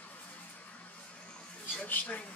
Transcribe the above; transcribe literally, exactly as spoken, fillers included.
It's interesting.